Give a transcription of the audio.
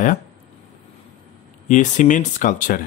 ये cement sculpture.